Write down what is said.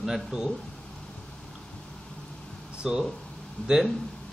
2. So then